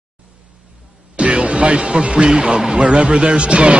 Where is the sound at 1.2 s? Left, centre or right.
Right.